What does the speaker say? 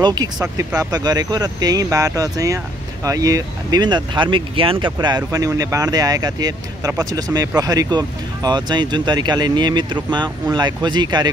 अलौकिक शक्ति प्राप्त गरेको र त्यहीँबाट चाहिँ यी विभिन्न धार्मिक ज्ञानका कुराहरू पनि उनले बाँड्दै आएका थिए। तर पछिल्लो समय प्रहरीको चाहिँ जुन तरिकाले नियमित रूपमा उनलाई खोजी कार्य।